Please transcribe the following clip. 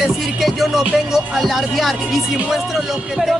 Decir que yo no vengo a alardear y si muestro lo que tengo.